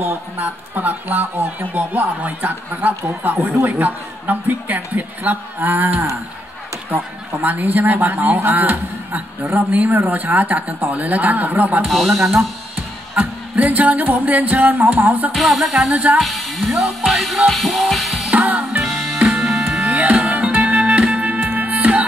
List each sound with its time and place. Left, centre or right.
0.0 s speech: right
7.4 s a man's voice: right
11.8 s music: centre
13.2 s music: right
13.6 s a man's voice: right
15.3 s music: centre
15.9 s a man's voice: right
16.2 s music: centre
18.3 s music: right
18.9 s music: centre
19.9 s music: right